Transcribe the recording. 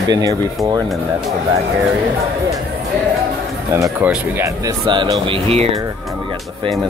Been here before, and then that's the back area. And of course we got this side over here, and we got the famous